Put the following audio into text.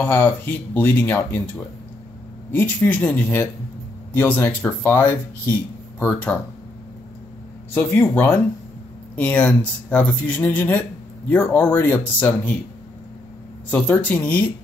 Have heat bleeding out into it. Each fusion engine hit deals an extra 5 heat per turn. So if you run and have a fusion engine hit, you're already up to 7 heat. So 13 heat.